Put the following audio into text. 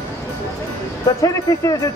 자, 체리피스의.